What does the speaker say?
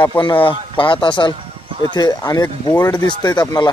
आपण पाहत असाल, येथे अनेक बोर्ड दिसत आहेत आपणाला.